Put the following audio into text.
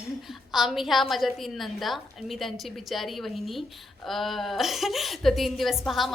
आम्ही ह्या माझ्या तीन नंदा आणि मी त्यांची बिचारी वहिनी. तर 3 दिवस पहा.